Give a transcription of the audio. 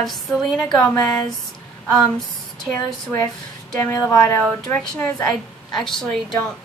Selena Gomez, Taylor Swift, Demi Lovato. Directioners, I actually don't